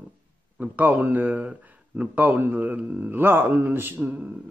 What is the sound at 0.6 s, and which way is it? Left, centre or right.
Speech, right.